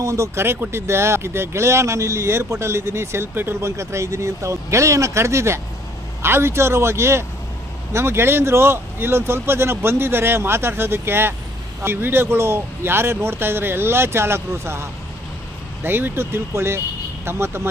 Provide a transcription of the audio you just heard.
ಒಂದು ಕರೆ ಕೊಟ್ಟಿದ್ದೆ, ಗೆಳೆಯ ನಾನು ಇಲ್ಲಿ ಏರ್ಪೋರ್ಟಲ್ಲಿ ಇದ್ದೀನಿ, shell petrol bunk ಹತ್ರ ಇದ್ದೀನಿ ಅಂತ ಒಂದು ಗೆಳೆಯನ ಕರೆದಿದ್ದೆ. ಆ ವಿಚಾರವಾಗಿ ನಮ್ಮ ಗೆಳೆಯಂದರು ಇಲ್ಲೊಂದು ಸ್ವಲ್ಪ ಜನ ಬಂದಿದ್ದಾರೆ ಮಾತಾಡ್ಸೋದಕ್ಕೆ. ಈ ವಿಡಿಯೋಗಳು ಯಾರೇ ನೋಡ್ತಾ ಇದ್ದಾರೆ ಎಲ್ಲ ಚಾಲಕರು ಸಹ ದಯವಿಟ್ಟು ತಿಳ್ಕೊಳ್ಳಿ, ತಮ್ಮ ತಮ್ಮ.